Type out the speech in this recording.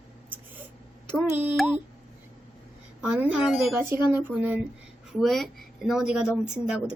동의. 많은 사람들과 시간을 보낸 후에 에너지가 넘친다고.